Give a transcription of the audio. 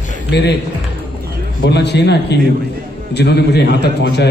मेरे बोलना चाहिए ना कि जिन्होंने मुझे यहाँ तक पहुँचाया।